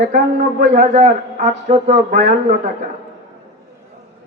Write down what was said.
91,852 টাকা।